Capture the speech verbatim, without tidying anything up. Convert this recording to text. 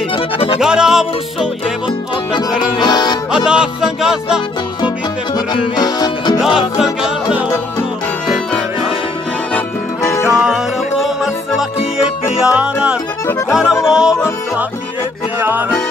Garavušo jebot otac crni, a da sam gazda uzo bi te prvi, da sam gazda uzo bi te prvi. Garav lovac svaki je pijanac, garav lovac svaki je pijanac.